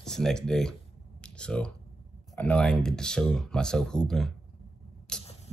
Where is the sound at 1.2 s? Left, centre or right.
Centre.